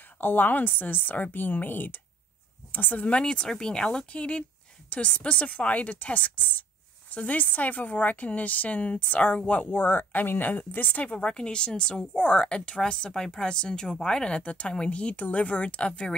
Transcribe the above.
Allowances are being made. So the monies are being allocated to specified tasks. So this type of recognitions are what were, I mean, this type of recognitions were addressed by President Joe Biden at the time when he delivered a very